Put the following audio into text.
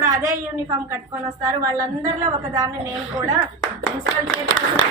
అదే యూనిఫామ్ కట్టుకొని వస్తారు. వాళ్ళందరిలో ఒకదాన్ని నేను కూడా మున్సిపల్ చైర్పర్సన్.